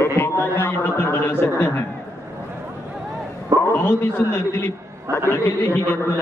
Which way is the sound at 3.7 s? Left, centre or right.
Left.